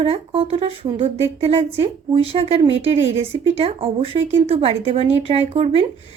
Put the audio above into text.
কতটা সুন্দর দেখতে লাগছে। পুঁই শাক আর মেটের এই রেসিপিটা অবশ্যই কিন্তু বাড়িতে বানিয়ে ট্রাই করবেন।